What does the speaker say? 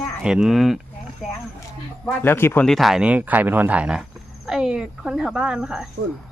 เห็น แล้วคลิปคนที่ถ่ายนี้ใครเป็นคนถ่ายนะ ไอ้คนแถวบ้านค่ะ